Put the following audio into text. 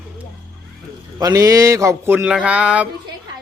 วันนี้ขอบคุณนะครับ เค้กขาย